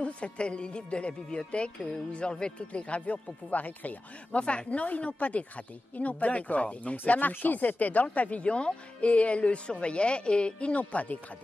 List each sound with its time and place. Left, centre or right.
0.0 s a woman's voice: left
7.1 s speech: left
10.8 s speech: left